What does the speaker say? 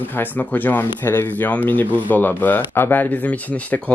Karşısında kocaman bir televizyon, mini buzdolabı. Abel bizim için işte.